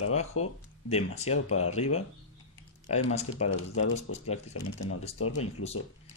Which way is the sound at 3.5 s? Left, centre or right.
Left.